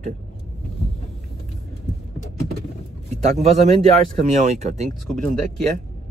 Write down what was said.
E tá com vazamento de ar esse caminhão aí, cara. Tem que descobrir onde é que é.